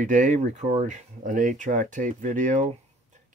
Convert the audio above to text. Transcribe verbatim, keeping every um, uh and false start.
Day, record an eight track tape video.